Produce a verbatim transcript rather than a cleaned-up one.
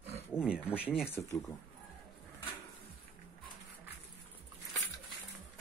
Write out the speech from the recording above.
Umie, mu się nie chce tylko.